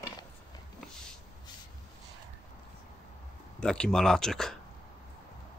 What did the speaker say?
Taki malaczek.